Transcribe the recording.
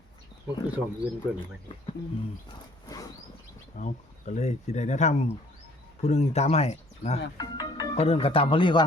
มันคือช่องอื่นตัวนี้บัดนี้ เอาก็เลยสิได้แนวทางผู้หนึ่งตามให้นะ ก็เริ่มก็ตามพอลี่ก่อน